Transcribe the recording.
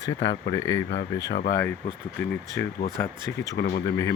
তারপরে এইভাবে সবাই প্রস্তুতি নিচ্ছে, গোছাচ্ছে। কিছুক্ষণের মধ্যে।